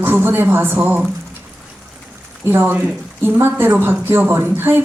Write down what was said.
구분해 봐서 이런 입맛대로 바뀌어버린 하이.